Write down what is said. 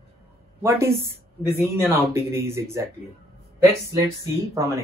What is this in and out degrees exactly? Let's see from an